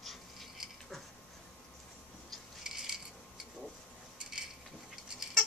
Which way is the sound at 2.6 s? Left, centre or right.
Centre.